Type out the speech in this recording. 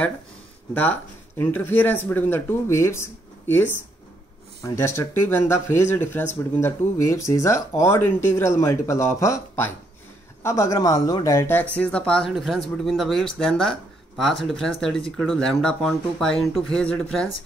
The interference between the two waves is destructive when the phase difference between the two waves is a odd integral multiple of a pi. अब अगर मान लो delta x is the path difference between the waves, then the path difference that is equal to lambda upon 2 pi into phase difference.